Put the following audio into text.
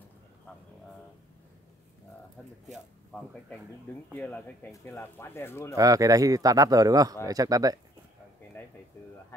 Khoảng hơn 1 triệu. Còn cái cành đứng đứng kia là cái cành kia là quá đẹp luôn rồi. À, cái đấy thì ta đắt rồi đúng không? Vâng. Đấy chắc đắt đấy. Cái đấy phải từ.